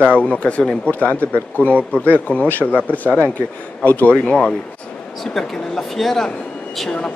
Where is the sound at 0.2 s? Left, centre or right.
Left.